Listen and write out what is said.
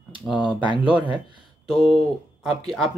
बैंगलोर है। तो आपने।